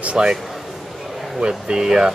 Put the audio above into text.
Like with the